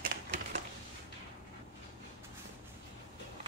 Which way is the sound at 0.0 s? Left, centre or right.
Right.